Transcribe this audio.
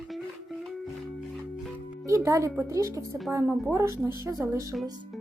І далі потрішки всипаємо борошно, що залишилось.